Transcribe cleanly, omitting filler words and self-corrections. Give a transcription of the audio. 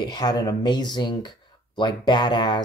It had an amazing, like, badass.